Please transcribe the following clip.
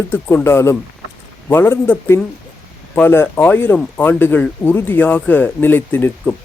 எடுத்துக்கொண்டாலும் வளர்ந்த பின் பல ஆயிரம் ஆண்டுகள் உறுதியாக நிலைத்து நிற்கும்.